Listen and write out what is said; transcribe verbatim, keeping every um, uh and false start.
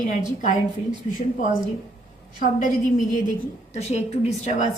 Energy, current feelings ভীষণ positive. সবটা যদি মিলিয়ে দেখি তো সে একটু ডিস্টার্ব আছে।